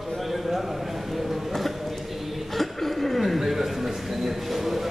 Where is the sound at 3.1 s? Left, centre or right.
Centre.